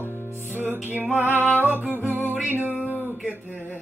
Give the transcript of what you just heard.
隙間をくぐり抜けて。